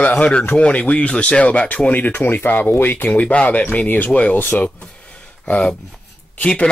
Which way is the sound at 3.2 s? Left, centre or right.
Left.